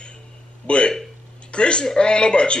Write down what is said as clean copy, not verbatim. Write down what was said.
But Christian, I don't know about you.